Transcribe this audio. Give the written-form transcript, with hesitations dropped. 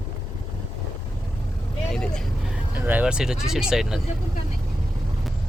ఇది driver seat వచ్చేసి ఇటు సైడ్ ఉన్నది.